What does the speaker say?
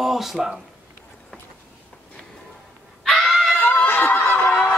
Ôfslaan.